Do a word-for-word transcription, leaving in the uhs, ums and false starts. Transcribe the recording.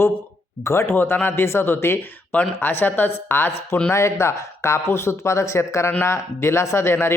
खूप घट होताना दिसत होती, पण अशातच आज पुन्हा एकदा कापूस उत्पादक शेतकऱ्यांना दिलासा देणारी.